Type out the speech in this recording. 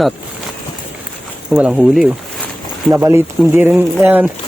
Walang huli oh. Nabalit, hindi rin, ayan.